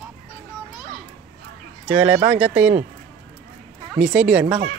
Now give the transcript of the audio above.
เจออะไรบ้างจ๊ะติน มีไส้เดือนเปล่า?